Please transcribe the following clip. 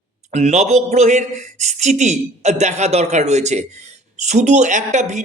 নবগ্রহের স্থিতি দেখা দরকার রয়েছে। শুধু একটা।